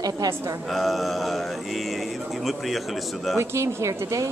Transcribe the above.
A pastor. И мы приехали сюда. We came here today.